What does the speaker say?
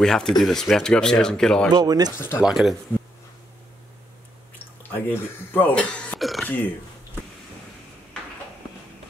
We have to do this. We have to go upstairs and get all our shit. Bro, Lock it in. I gave you, bro. F you.